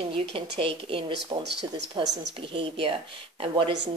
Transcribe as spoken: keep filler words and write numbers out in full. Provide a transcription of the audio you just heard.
You can take in response to this person's behavior and what is